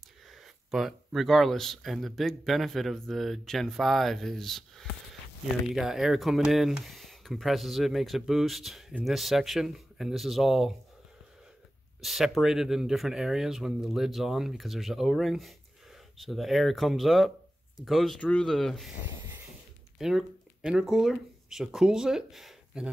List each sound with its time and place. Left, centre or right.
0.3 s speech: centre
5.8 s speech: centre
12.0 s speech: centre
19.0 s a sound: right
20.0 s speech: centre